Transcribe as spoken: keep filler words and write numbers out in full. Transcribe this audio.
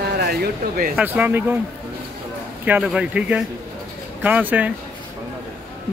YouTube है। अस्सलाम वालेकुम, क्या हाल है भाई? ठीक है। कहाँ से हैं?